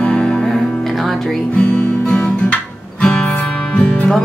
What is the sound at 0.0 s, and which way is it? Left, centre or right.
Music, centre.